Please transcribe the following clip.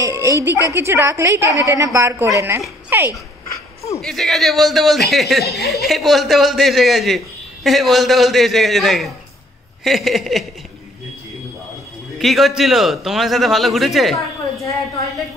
এই দিকে কিছু রাখলেই টেনে টেনে বার করে নেয়। এই এসে গেছে বলতে বলতে, এই বলতে বলতে এসে গেছে, এই বলতে বলতে এসে গেছে। দেখে কি করছিল তোমার সাথে? ভালো ঘুরেছে। টয়লেট।